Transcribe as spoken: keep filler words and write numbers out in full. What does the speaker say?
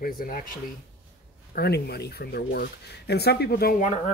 And actually earning money from their work. And some people don't want to earn.